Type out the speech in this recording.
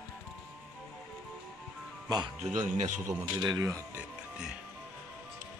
まあ徐々にね、外も出れるようになってね。